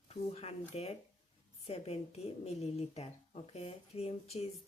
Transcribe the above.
270 millilitre. Okay, cream cheese.